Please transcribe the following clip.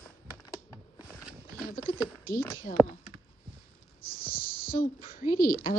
Yeah, look at the detail. So pretty. I